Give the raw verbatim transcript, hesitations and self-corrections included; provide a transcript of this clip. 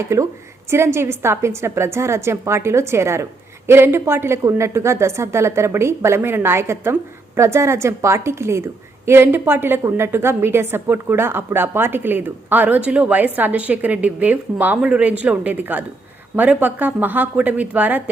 నాయకులు చిరంజీవి స్థాపించిన ప్రజారాజ్యం పార్టీలో చేరారు. ఈ రెండు పార్టీలకు ఉన్నట్టుగా దశాబ్దాల తరబడి బలమైన నాయకత్వం ప్రజారాజ్యం పార్టీకి లేదు. ఈ రెండు పార్టీలకు ఉన్నట్టుగా మీడియా సపోర్ట్ కూడా అప్పుడు ఆ పార్టీకి లేదు. ఆ రోజుల్లో వైఎస్ రాజశేఖర రెడ్డి వేవ్ మామూలు రేంజ్లో ఉండేది కాదు. మరోపక్క మహాకూటమి ద్వారా.